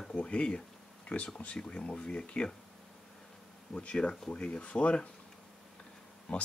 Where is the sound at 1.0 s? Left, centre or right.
Left.